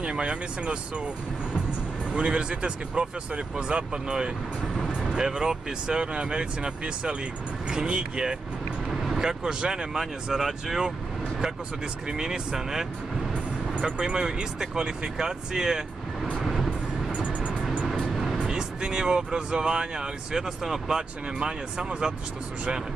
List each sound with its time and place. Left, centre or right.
0.0 s speech: right
2.1 s speech: right
8.9 s speech: centre
9.9 s speech: centre
12.1 s speech: centre
13.3 s music: right
14.2 s speech: centre
16.4 s vehicle: centre
18.1 s vehicle: centre
18.4 s speech: centre